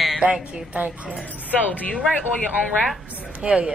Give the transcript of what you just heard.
Thank you, thank you. So, do you write all your own raps? Hell yeah.